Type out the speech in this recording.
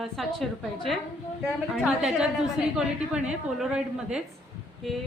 700 रुपयाचे. आणि त्यामध्ये 400 वाला पण त्याच्यात दुसरी आहे. क्वालिटी पण आहे पोलोरॉइडमध्येच हे.